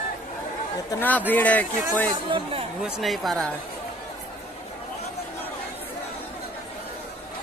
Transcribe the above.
इतना भीड़ है कि कोई घुस नहीं पा रहा है।